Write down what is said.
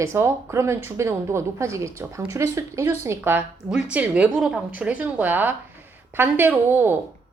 그러면 주변의 온도가 높아지겠죠. 방출해줬으니까 물질 외부로 방출해주는 거야. 반대로.